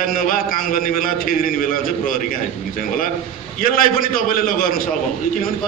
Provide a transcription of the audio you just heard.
नभए काम गर्ने बेला थेग्रिने बेला चाहिँ प्रहरी कहाँ आइपुग्ने चाहिँ होला। यसलाई पनि तपाईँले ल गर्नुहोस् अब, किनभने।